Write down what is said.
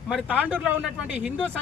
మరి తాండూరులో ఉన్నటువంటి హిందూ